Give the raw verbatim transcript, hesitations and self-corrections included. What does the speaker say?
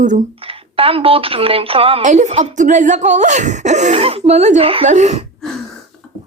Ben Bodrum'dayım, tamam mı? Elif Abdurrezakoğlu. Bana cevap ver.